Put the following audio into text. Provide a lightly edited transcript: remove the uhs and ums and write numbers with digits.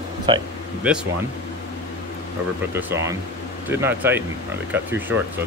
Tight. This one, whoever put this on, did not tighten, or they cut too short, so